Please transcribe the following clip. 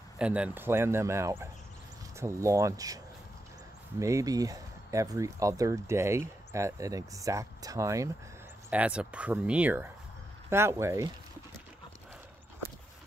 And then plan them out to launch maybe every other day at an exact time as a premiere. That way,